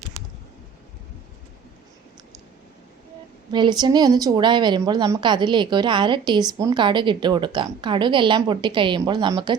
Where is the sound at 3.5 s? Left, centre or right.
Centre.